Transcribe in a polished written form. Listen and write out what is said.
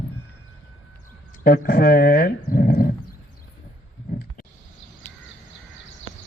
Exhale.